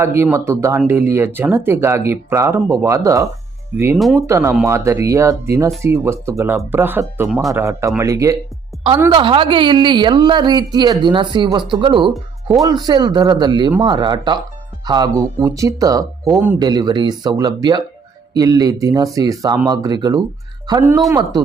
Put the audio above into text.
ಮತ್ತು ದಾಂಡೇಲಿಯ ಜನತೆಗಾಗಿ ಪ್ರಾರಂಭವಾದ ವಿನೂತನ ಮಾದರಿಯ ದಿನಸಿ ವಸ್ತುಗಳ ಬೃಹತ್ ಮಾರಾಟ ಮಳಿಗೆ. ಅಂದ ಹಾಗೆ ಇಲ್ಲಿ ಎಲ್ಲ ರೀತಿಯ ದಿನಸಿ ವಸ್ತುಗಳು ಹೋಲ್ಸೇಲ್ ದರದಲ್ಲಿ ಮಾರಾಟ ಹಾಗೂ ಉಚಿತ ಹೋಮ್ ಡೆಲಿವರಿ ಸೌಲಭ್ಯ. ಇಲ್ಲಿ ದಿನಸಿ ಸಾಮಗ್ರಿಗಳು, ಹಣ್ಣು ಮತ್ತು